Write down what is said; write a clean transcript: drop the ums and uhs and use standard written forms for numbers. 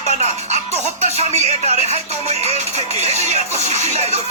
না আত্মহত্যা শামিল এটা, রেহাই তো নয় এর থেকে। এত।